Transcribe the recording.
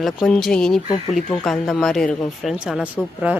கொஞ்சம் இனிப்பும் புளிப்பும் கலந்த மாதிரி இருக்கும் ஃப்ரெண்ட்ஸ். ஆனால் சூப்பராக.